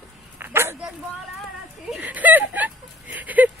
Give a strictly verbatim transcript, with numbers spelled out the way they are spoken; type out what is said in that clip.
দশ দশ বলার আছে।